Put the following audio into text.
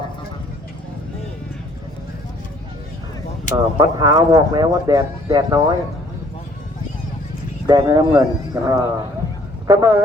เมื่อเช้าบอกแล้วว่าแดดแดดน้อย แดงและน้ำเงินใช่ไหม เสมอ